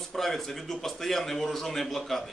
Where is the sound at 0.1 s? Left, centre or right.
Centre.